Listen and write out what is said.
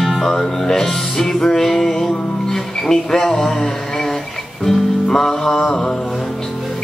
Unless you bring me back my heart.